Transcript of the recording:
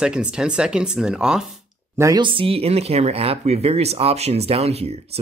Seconds, 10 seconds, and then off. Now you'll see in the camera app, we have various options down here. So